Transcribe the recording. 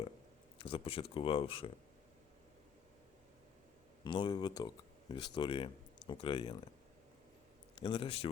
Започаткувавши новий виток в історії України. І нарешті.